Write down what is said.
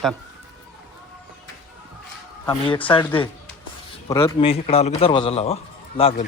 थांब, थांब, एक साईड दे. परत मी इकडं आलो की दरवाजा लावा लागेल.